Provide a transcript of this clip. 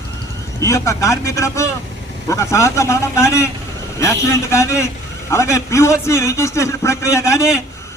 ఈ యొక్క కార్మికులకు ఒక సహజ మరణం కానీ, యాక్సిడెంట్ కానీ, అలాగే పిఓసి రిజిస్ట్రేషన్ ప్రక్రియ కానీ.